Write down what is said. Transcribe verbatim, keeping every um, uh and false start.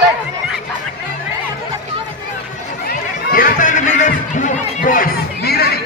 Eight hundred meters boys, be ready.